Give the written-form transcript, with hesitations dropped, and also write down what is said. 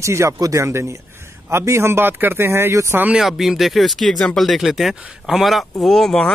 चीज आपको ध्यान देनी है। अभी हम बात करते हैं, ये सामने आप बीम देख रहे हो, इसकी एग्जांपल देख लेते हैं। हमारा वो वहां।